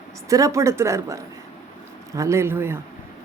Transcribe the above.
ஸ்திரப்படுத்துகிறார் பாருங்க. அல்லேலூயா.